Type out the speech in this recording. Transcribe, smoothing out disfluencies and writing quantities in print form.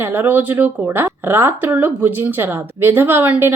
నెల రోజులు కూడా రాత్రులు భుజించరాదు. విధవ వండిన